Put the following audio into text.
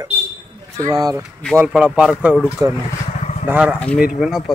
ᱪᱤᱢᱟᱨ ᱜᱳᱣᱟᱞᱯᱟᱲᱟ ᱯᱟᱨᱠ ᱠᱷᱚᱡ ᱩᱰᱩᱠ ᱠᱟᱱᱟ ᱰᱟᱦᱟᱨ ᱢᱤᱞ ᱢᱮᱱᱟᱜᱼᱟ᱾